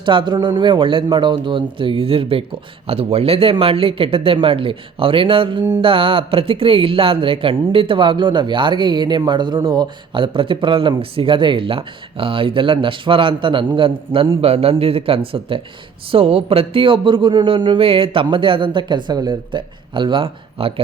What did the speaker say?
ಆದ್ರೂನು ಒಳ್ಳೇದು ಮಾಡೋ ಒಂದು ಇದಿರಬೇಕು. ಅದು ಒಳ್ಳೆಯದೇ ಮಾಡಲಿ, ಕೆಟ್ಟದ್ದೇ ಮಾಡಲಿ, ಅವ್ರೇನಾದ್ರಿಂದ ಪ್ರತಿಕ್ರಿಯೆ ಇಲ್ಲ ಅಂದರೆ ಖಂಡಿತವಾಗ್ಲೂ ನಾವು ಯಾರಿಗೆ ಏನೇ ಮಾಡಿದ್ರೂ ಅದು ಪ್ರತಿಫಲ ನಮ್ಗೆ ಸಿಗೋದೇ ಇಲ್ಲ. ಇದೆಲ್ಲ ನಶ್ವರ ಅಂತ ನನ್ನ ಇದಕ್ಕೆ ಅನಿಸುತ್ತೆ. ಸೊ ಪ್ರತಿಯೊಬ್ರಿಗೂನು ತಮ್ಮದೇ ಆದಂಥ ಕೆಲಸಗಳಿರುತ್ತೆ ಅಲ್ವಾ? ಆ.